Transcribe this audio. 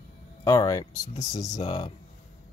Alright, so this is